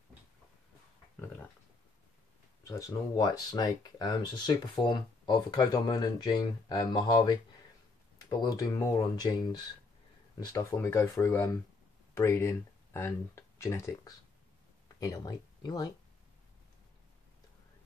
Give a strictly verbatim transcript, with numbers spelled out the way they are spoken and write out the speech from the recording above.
Look at that. So it's an all-white snake. Um, it's a super form of a codominant gene, um, Mojave. But we'll do more on genes and stuff when we go through um, breeding and genetics. Hello, mate. You all right?